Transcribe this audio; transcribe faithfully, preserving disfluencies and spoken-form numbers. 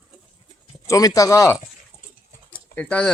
좀 이따가 일단은.